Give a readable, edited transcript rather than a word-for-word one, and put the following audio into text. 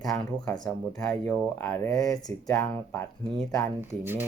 dukkhasamudayo ariyasaccaṃ pahīnanti me